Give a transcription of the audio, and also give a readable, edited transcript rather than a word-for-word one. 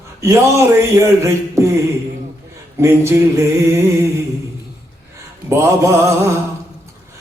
யாரை அழைப்பேன் நெஞ்சிலே பாபா.